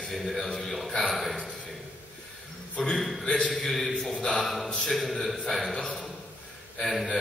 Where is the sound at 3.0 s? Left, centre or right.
Centre.